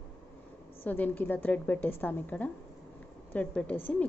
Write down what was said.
So దీనికి ఇలా thread పెట్టేస్తాము. ఇక్కడ థ్రెడ్ పెట్టేసి మీకు.